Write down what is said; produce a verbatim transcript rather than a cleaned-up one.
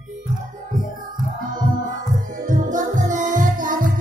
Lungkot na le.